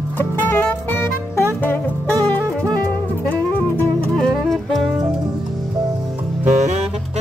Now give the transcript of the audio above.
(no speech)